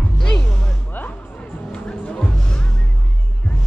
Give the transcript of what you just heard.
왜 이러는 거야?